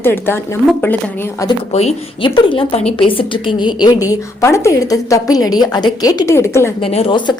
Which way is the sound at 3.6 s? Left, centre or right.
Left.